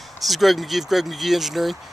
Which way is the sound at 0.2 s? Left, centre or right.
Centre.